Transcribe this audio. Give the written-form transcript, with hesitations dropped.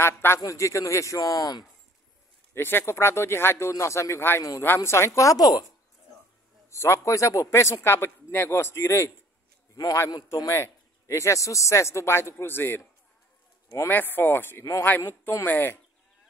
Já tá com uns dias que eu não vejo o homem. Esse é comprador de rádio do nosso amigo Raimundo. Raimundo só vende coisa boa. Só coisa boa. Pensa um cabo de negócio direito. Irmão Raimundo Tomé. Esse é sucesso do bairro do Cruzeiro. O homem é forte. Irmão Raimundo Tomé.